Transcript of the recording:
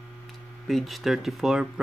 Page 34.